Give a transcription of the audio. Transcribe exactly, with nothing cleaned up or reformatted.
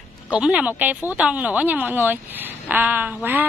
Cũng là một cây Phú Tân nữa nha mọi người. À, wow.